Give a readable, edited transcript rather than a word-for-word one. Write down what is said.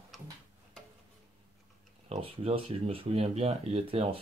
Alors celui-là, si je me souviens bien, il était en